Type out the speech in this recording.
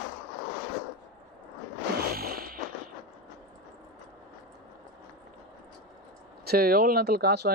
சரி, எவ்வளோ நேரத்தில் காசு?